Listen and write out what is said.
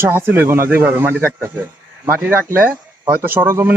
হাসিল হইব না যেভাবে মাটি রাখতেছে। মাটি রাখলে হয়তো সরজমিনে।